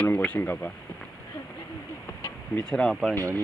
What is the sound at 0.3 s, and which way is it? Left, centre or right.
Speech, left.